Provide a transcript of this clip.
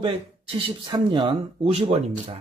1973년 50원입니다.